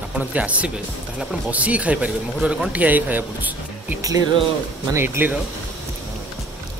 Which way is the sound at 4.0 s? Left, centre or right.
Right.